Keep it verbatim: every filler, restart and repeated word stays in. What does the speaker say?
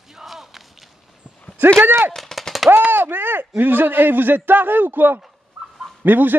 C'est gagné. Oh, mais, mais vous êtes, eh, vous êtes tarés ou quoi? Mais vous êtes...